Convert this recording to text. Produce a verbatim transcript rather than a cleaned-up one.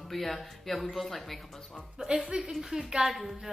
But yeah, yeah, we both like makeup as well. But if we include Daddy, then.